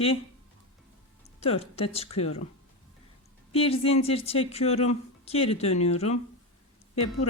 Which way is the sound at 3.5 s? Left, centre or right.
Centre.